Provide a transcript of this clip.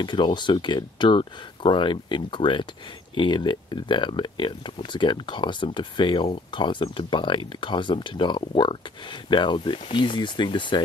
And can also get dirt, grime, and grit in them, and once again, cause them to fail, cause them to bind, cause them to not work. Now, the easiest thing to say